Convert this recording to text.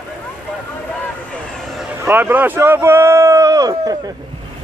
Hai, Brașovul!